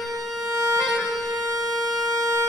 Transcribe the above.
(no speech)